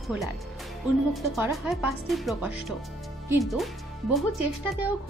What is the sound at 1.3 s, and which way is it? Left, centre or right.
Speech, centre.